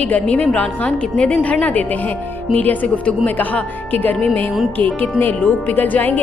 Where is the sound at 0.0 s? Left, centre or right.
Left.